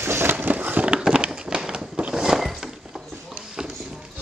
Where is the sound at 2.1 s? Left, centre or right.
Centre.